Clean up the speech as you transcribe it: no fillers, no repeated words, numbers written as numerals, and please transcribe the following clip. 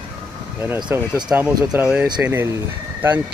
Bueno, en este momento estamos otra vez en el tanque.